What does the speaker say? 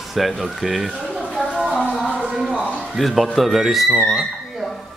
Set, okay. This bottle very small, huh?